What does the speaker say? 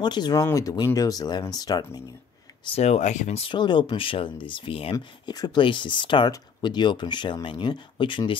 What is wrong with the Windows 11 Start menu? So I have installed OpenShell in this VM. It replaces Start with the OpenShell menu, which in this